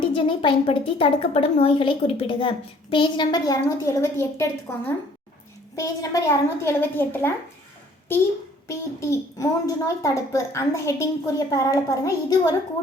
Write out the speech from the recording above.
ஆன்டிஜெனை பயன்படுத்தி தடுக்கப்படும் நோய்களை குறிப்பிடுக. பேஜ் நம்பர் 278 எடுத்துக்கோங்க. பேஜ் நம்பர் 278இல் DPT 3 நோய் தடுப்பு அந்த ஹெட்டிங்குரிய பேரால பாருங்கள். இது ஒரு